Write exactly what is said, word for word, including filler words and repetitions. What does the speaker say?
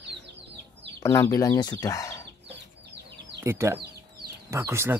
Penampilannya sudah tidak bagus lagi.